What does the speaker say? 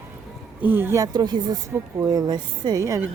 І я трохи заспокоїлась. Все, я від.